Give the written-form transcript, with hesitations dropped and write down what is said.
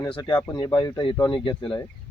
होण्यासाठी आपण हे बायोटा हे टॉनिक घेतलेलं आहे.